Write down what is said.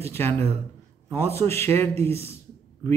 The channel. Also share these.